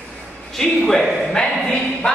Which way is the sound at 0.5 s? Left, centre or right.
Centre.